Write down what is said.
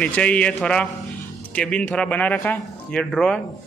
नीचे ही ये थोड़ा केबिन थोड़ा बना रखा है, ये ड्रॉ है।